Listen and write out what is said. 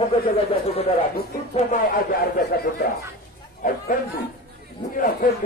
Gajah-gajah saudara ditipu mau aja Arga Saputra. Effendi, ini Effendi.